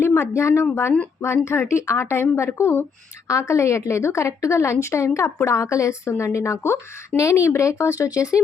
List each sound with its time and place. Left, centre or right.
0.0 s speech: left
3.2 s a woman's voice: left